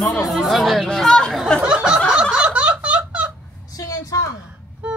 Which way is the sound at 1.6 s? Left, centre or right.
Centre.